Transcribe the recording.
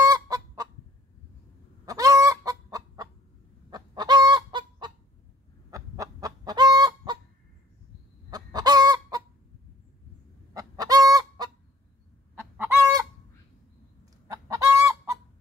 (no speech)